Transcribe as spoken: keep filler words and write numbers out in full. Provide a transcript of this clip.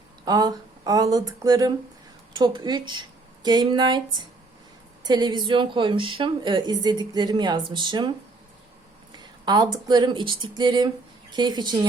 Ağ, ağladıklarım, top üç, Game Night, televizyon koymuşum, e, izlediklerim yazmışım. Aldıklarım, içtiklerim, keyif için.